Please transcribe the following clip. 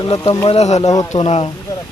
তো ময়লা ছয়লা হতো না।